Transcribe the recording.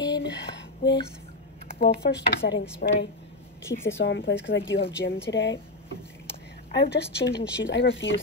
In with, well, first the setting spray. Keep this all in place because I do have gym today. I'm just changing shoes. I refuse.